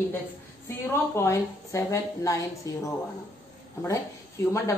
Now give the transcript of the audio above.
Index 0.790 ആണ്. നമ്മുടെ human.